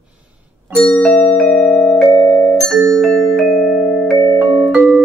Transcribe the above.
(no speech)